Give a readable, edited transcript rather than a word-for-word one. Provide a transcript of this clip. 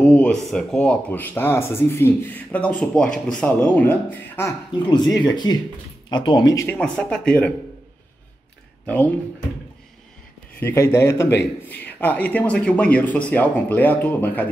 Louça, copos, taças, enfim, para dar um suporte para o salão, né? Ah, inclusive aqui, atualmente tem uma sapateira. Então, fica a ideia também. Ah, e temos aqui o banheiro social completo, bancada.